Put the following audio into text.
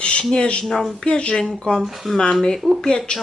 Śnieżną pierzynką mamy upieczoną.